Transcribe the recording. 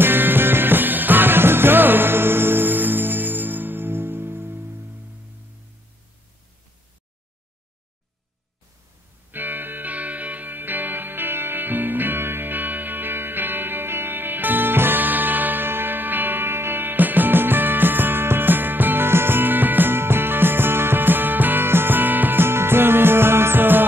I got to go. Turn me around so.